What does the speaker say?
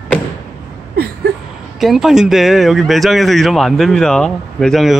깽판인데 여기 매장에서 이러면 안 됩니다. 매장에서.